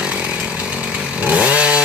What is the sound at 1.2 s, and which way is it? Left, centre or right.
Chainsaw, right.